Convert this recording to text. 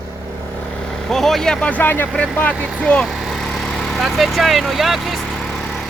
Кого є бажання придбати цю надзвичайну якість,